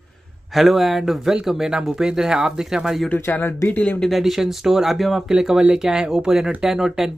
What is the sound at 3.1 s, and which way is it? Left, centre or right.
Speech, left.